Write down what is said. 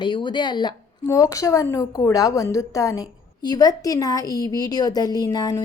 ಪಡೆಯುವುದೇ ಅಲ್ಲ, ಮೋಕ್ಷವನ್ನು ಕೂಡ ಹೊಂದುತ್ತಾನೆ. ಇವತ್ತಿನ ಈ ವಿಡಿಯೋದಲ್ಲಿ ನಾನು.